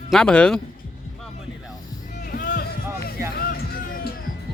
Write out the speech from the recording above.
มาบ่เหิง มามื้อนี้แล้ว มาเที่ยง